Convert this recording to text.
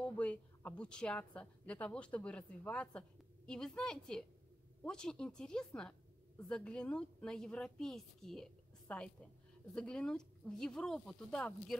Обучаться, для того, чтобы развиваться. И вы знаете, очень интересно заглянуть на европейские сайты, заглянуть в Европу, туда, в Германию.